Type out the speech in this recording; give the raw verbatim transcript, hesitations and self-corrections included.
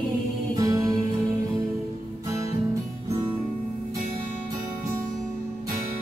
(no speech)